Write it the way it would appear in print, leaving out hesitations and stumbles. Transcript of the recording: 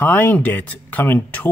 Behind it, coming